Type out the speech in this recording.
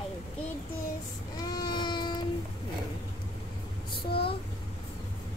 I get this and so.